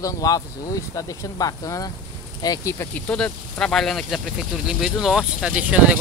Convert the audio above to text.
Dando árvores hoje, está deixando bacana. A equipe aqui toda trabalhando aqui da Prefeitura de Limoeiro do Norte, está deixando o negócio.